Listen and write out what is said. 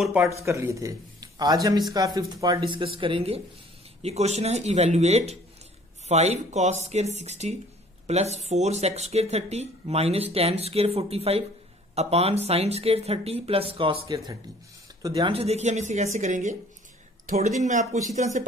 Parts कर लिए थे। आज हम इसका fifth part discuss करेंगे। ये क्वेश्चन है evaluate 5 cos square 60 plus 4 sec square 30 minus tan square 45 upon sine square 30 plus cos square 30। तो ध्यान से देखिए हम इसे कैसे करेंगे। थोड़े दिन मैं आपको इसी तरह से।